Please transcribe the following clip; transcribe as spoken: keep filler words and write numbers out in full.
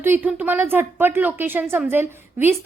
इथून तुम्हाला झटपट लोकेशन समजेल. वीस.